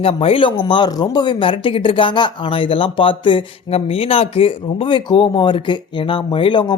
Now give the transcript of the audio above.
இங்க மயிலவங்கம்மா ரொம்பவே மிரட்டிக்கிட்டு இருக்காங்க. ஆனா இதெல்லாம் பார்த்து இங்க மீனாக்கு ரொம்பவே கோவமா இருக்கு. ஏன்னா மயிலவங்க.